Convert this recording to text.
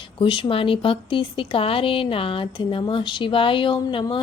ઘુષ્માની ભક્તિ સ્વીકારે નાથ. નમઃ શિવાય, ઓમ નમઃ.